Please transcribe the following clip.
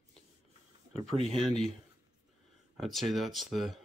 They're pretty handy. I'd say that's the